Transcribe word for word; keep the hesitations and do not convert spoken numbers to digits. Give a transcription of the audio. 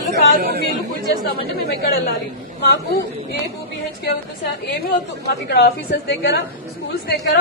కాదు, మీ ఇల్లు కూల్చేస్తామంటే మేము ఎక్కడ వెళ్ళాలి? మాకు ఏ టూ బిహెచ్కే వద్దు సార్, ఏమీ వద్దు. మాకు ఇక్కడ ఆఫీసెస్ దగ్గర, స్కూల్స్ దగ్గర.